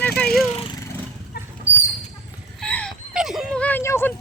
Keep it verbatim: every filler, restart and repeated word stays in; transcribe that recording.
Na kayo. Pinagmukha niyo akong.